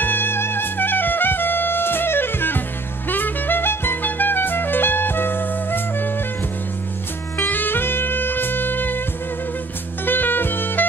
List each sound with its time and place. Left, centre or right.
0.0 s music: left
7.3 s music: left
10.0 s music: left